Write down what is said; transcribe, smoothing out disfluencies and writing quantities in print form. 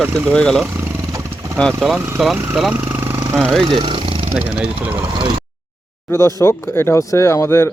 কিন্তু হয়ে গেল। হ্যাঁ, চালান চালান চালান। হ্যাঁ, এই যে দেখেন, এই যে চলে গেল। এই প্রিয় দর্শক, এটা হচ্ছে আমাদের।